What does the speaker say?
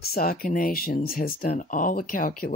Saukamappee Nations has done all the calculations.